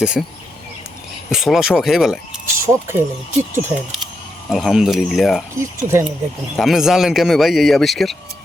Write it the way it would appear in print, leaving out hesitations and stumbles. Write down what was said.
ছোলা সহ খেয়ে বেলায়। সব খেয়ে নেবে, কিচ্ছু খায় না। আলহামদুলিল্লাহ। কিচ্ছু খায় না, দেখবেন। আপনি জানলেন কেমন ভাই এই আবিষ্কার?